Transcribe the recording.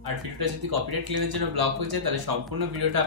আর ভিডিওটা যদি কপিরাইট ক্লেমের জন্য ব্লক হয়ে যায় তাহলে সম্পূর্ণ ভিডিওটা।